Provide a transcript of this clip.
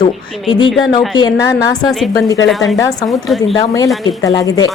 ಇದೀಗ ನೌಕೆಯನ್ನ ನಾಸಾ ಸಿಬ್ಬಂದಿಗಳ ತಂಡ ಸಮುದ್ರದಿಂದ ಮೇಲಕ್ಕೆತ್ತಲಾಗಿದೆ.